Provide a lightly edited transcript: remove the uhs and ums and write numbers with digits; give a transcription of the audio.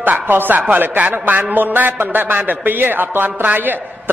តផសៈផលិកាហ្នឹងបានមុនដែរ ប៉ុន្តែបានតែពីរឯង អត់ទាន់ត្រៃទេ។